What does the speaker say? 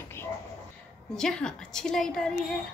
यहाँ अच्छी लाइट आ रही है।